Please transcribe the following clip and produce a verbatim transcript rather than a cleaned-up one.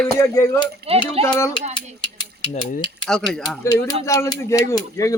Video గేగు YouTube channel. ఇది. YouTube channel వచ్చి గేగు గేగు.